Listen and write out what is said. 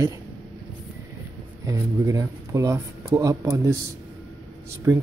And we're gonna pull up on this spring.